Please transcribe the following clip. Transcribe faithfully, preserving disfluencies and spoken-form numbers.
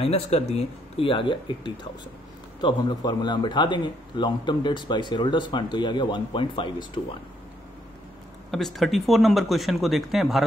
Minus कर दिए तो ये आ गया एट्टी थाउजेंड। तो अब हम लोग फार्मूला में बैठा देंगे long term debts by share holders fund, तो ये आ गया one point five is to one. अब इस thirty four number question को देखते हैं। भारत।